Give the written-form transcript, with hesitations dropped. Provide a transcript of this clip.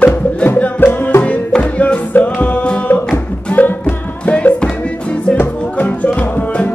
Let the music fill your soul. The spirit is in full control.